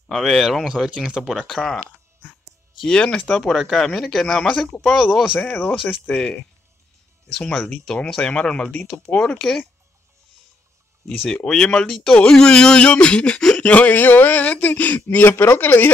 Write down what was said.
A ver, vamos a ver quién está por acá. ¿Quién está por acá? Miren que nada más he ocupado dos, Dos, Es un maldito. Vamos a llamar al maldito porque... Dice, oye, maldito. Uy, uy, uy, ya me vio, este. Ni esperó que le dijera.